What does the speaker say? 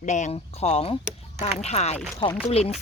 แดงของการถ่ายของจุลิน